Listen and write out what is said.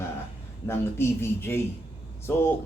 ng TVJ. So,